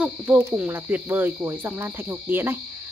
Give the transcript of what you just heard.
Vô cùng là tuyệt vời của dòng lan thạch hộc đĩa này.